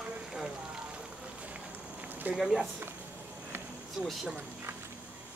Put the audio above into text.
Da Nyame ase sɛ wɔhyia ma no.